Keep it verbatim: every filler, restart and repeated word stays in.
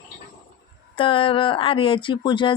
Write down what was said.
तर आर्याची पूजा.